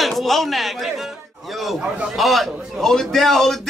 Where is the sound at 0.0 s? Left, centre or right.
Centre.